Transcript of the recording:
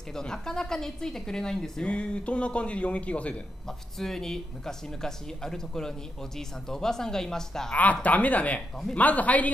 けど、なかなか寝ついてくれないんですよ。どんな感じで読み聞かせてんの？まあ、普通に昔々あるところにおじいさんとおばあさんがいました。あー、ダメだね。ダメ。まず入り。